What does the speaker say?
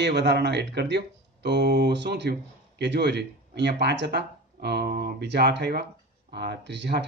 વધારાના એડ કરી દો. તો શું થયું કે જુઓ જી, અહીંયા 5 હતા, બીજા 8 આવ્યા, આ ત્રીજા 8.